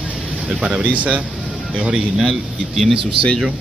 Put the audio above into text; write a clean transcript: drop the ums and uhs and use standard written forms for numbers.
El parabrisas es original y tiene su sello.